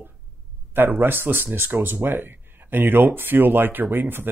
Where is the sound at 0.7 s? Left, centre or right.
Right.